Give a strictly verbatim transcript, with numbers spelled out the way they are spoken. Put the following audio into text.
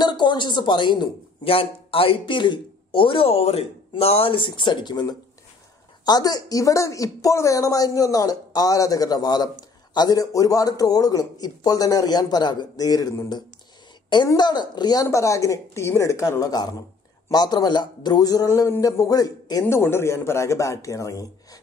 Conscious പറയുന്നു, ഞാൻ I P എല്ലിൽ ഓരോ ഓവറിൽ നാല് സിക്സ് അടിക്കുമെന്ന്. അത് ഇവിടെ ഇപ്പോൾ വേണമായിരുന്നു എന്നാണ് ആരാധകരുടെ വാദം. അതിന് ഒരുപാട് ട്രോളുകളും ഇപ്പോൾ തന്നെ റിയാൻ പരാഗ് നേരിടുന്നുണ്ട്. എന്താണ് റിയാൻ പരാഗിനെ ടീമിലെടുക്കാനുള്ള കാരണം? മാത്രമല്ല, ധ്രുവ് ജുറലിന്റെ മുകളിൽ എന്തുകൊണ്ട് റിയാൻ പരാഗ് ബാറ്റ് ചെയ്യാൻ ഇറങ്ങി?